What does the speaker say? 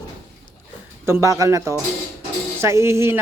Itong bakal na to, sa ihi.